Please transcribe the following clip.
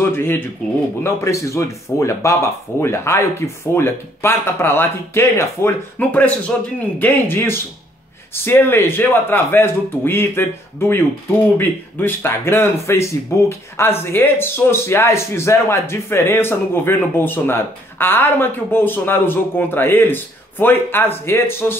De Rede Globo, não precisou de Folha, Baba Folha, raio que Folha, que parta pra lá, que queime a Folha, não precisou de ninguém disso. Se elegeu através do Twitter, do YouTube, do Instagram, do Facebook. As redes sociais fizeram a diferença no governo Bolsonaro. A arma que o Bolsonaro usou contra eles foi as redes sociais.